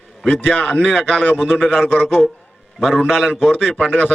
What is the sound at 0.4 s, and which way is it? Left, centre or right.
Speech, left.